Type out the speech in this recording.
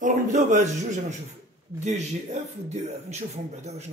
Alors نبداو بهاد الجوج، غنشوفو DGF و DEF، نشوفهم بعدا.